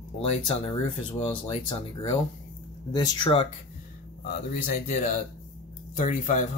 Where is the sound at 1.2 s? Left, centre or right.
Left.